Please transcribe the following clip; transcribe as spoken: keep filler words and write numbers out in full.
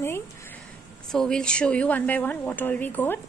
So we'll show you one by one what all we got.